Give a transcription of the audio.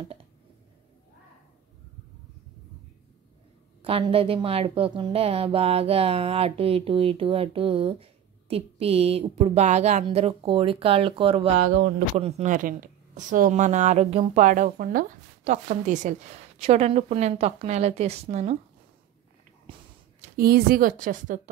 కండది మాడిపోకుండా బాగా అటు ఇటు ఇటు అటు తిప్పి ఇప్పుడు బాగా అందరూ కోడి కాళ్ళ కూర బాగా వండుకుంటున్నారండి. సో మన ఆరోగ్యం పాడవకుండా తొక్కను తీసేయాలి. చూడండి ఇప్పుడు నేను తొక్కను ఎలా తీస్తున్నాను, ఈజీగా వచ్చేస్తుంది.